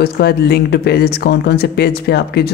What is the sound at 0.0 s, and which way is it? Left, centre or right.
Speech, left.